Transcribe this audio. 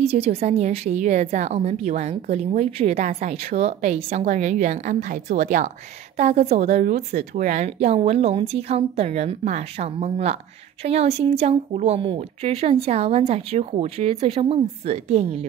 1993年11月，在澳门比完格林威治大赛车，被相关人员安排做掉。大哥走得如此突然，让文龙、嵇康等人马上懵了。陈耀兴江湖落幕，只剩下《湾仔之虎之醉生梦死》电影。